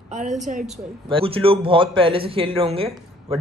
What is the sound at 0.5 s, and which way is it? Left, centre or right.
Speech, right.